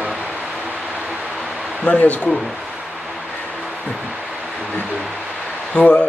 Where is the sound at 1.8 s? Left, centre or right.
Left.